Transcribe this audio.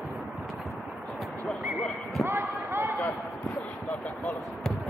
Love that.